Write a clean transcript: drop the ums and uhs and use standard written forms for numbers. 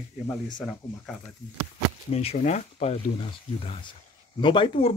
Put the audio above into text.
E malesanan ku mi a kaba di menshoná pa duna yudansa. No bai purba.